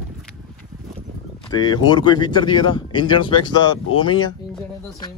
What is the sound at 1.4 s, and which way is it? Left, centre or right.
Speech, centre.